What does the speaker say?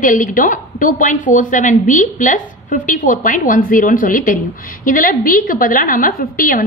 எழுதிக்கிட்டோம். 2.47 B plus 54.10ன்னு சொல்லி தெரியும். இதில் பிக்கு பதிலாக நம்ம 50யை வந்து